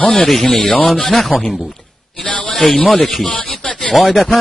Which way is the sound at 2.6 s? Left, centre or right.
Left.